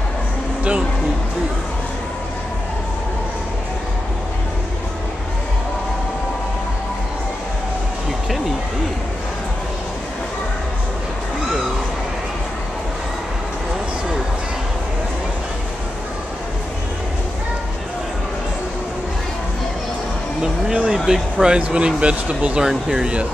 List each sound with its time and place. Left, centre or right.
20.4 s a sound: centre
21.5 s speech: right
22.7 s speech: centre